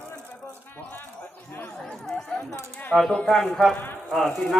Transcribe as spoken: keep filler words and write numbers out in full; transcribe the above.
อ่าทุกท่านครับอ่าที่